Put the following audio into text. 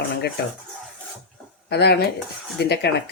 കേട്ടോ. അതാണ് ഇതിന്റെ കണക്ക്.